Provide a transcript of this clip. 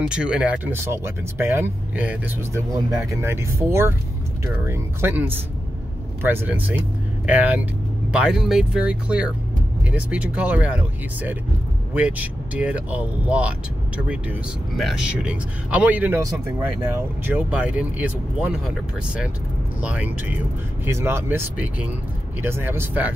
To enact an assault weapons ban. This was the one back in 94 during Clinton's presidency. And Biden made very clear in his speech in Colorado, he said, which did a lot to reduce mass shootings. I want you to know something right now. Joe Biden is 100% lying to you. He's not misspeaking. He doesn't have his facts.